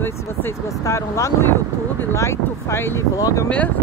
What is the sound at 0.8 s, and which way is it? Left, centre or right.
Speech, left.